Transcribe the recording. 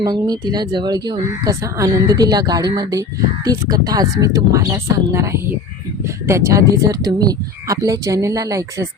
मग मी तिला जवळ घेऊन कसा आनंद दिला गाडीमध्ये, तीच कथा आज मी तुम्हाला सांगणार आहे. त्याच्या आधी जर तुम्ही आपल्या चॅनलला लाईक.